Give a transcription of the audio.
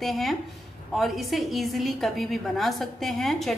हैं और इसे इजीली कभी भी बना सकते हैं।